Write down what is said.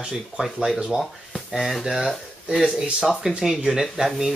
Actually quite light as well. And it is a self-contained unit. That means